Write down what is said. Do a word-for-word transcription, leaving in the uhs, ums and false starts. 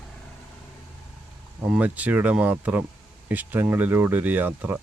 അമ്മച്ചിയുടെ മാത്രം ഇഷ്ടങ്ങളിലൂടൊരു യാത്ര.